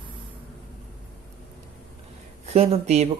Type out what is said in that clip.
เครื่องดนตรี